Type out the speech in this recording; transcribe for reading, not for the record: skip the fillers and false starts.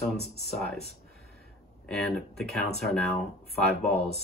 Size. And the counts are now 5 balls.